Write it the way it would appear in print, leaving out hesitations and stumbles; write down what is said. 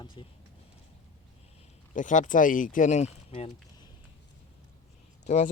30 ไปคัดใส่อีกเทื่อหนึ่ง แม่น แต่ว่า